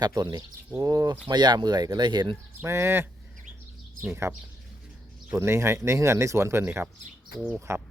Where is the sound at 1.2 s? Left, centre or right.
Right.